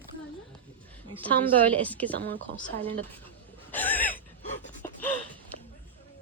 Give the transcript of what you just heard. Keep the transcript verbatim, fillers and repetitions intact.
Tam böyle eski zaman konserlerinde.